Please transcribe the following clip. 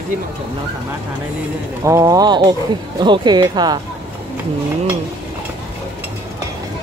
ที่เหมาะสมเราสามารถทานได้เรื่อยๆเลย อ๋อโอเคโอเคค่ะ อืม